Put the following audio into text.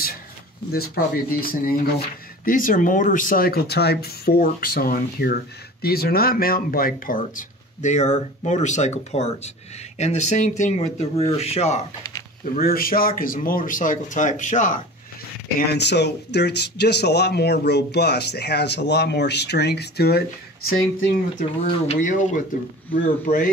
This is probably a decent angle. These are motorcycle type forks on here. These are not mountain bike parts. They are motorcycle parts. And the same thing with the rear shock. The rear shock is a motorcycle type shock. And so it's just a lot more robust. It has a lot more strength to it. Same thing with the rear wheel, with the rear brake.